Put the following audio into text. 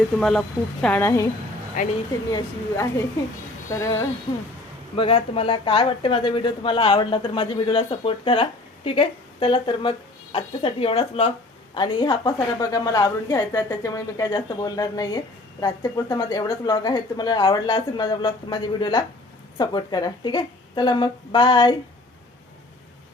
तुम्हाला खूप छान आहे आणि इथे मी अशी आहे. तर बघा, तुम्हाला काय वाटतं, माझा व्हिडिओ तुम्हाला आवडला तर माझ्या व्हिडिओला सपोर्ट करा, ठीक आहे. चला तर मग आजच्यासाठी एवढाच ब्लॉग. आणि हा पसारा बघा, मला आवरून घ्यायचा आहे, त्याच्यामुळे मी काय जास्त बोलणार नाही आहे. तर आजच्या पुरता माझा एवढाच ब्लॉग आहे. तुम्हाला आवडला असेल माझा ब्लॉग तर माझ्या व्हिडिओला सपोर्ट करा, ठीक आहे. चला मग, बाय.